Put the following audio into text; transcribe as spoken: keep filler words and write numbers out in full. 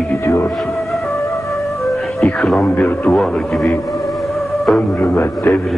Gidiyorsun. Yıkılan bir duvar gibi ömrüme devrilip.